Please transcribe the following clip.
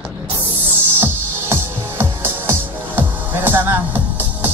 May kasama.